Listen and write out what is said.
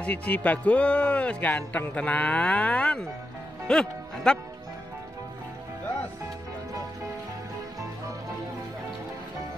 Siji bagus, ganteng tenan. Mantap.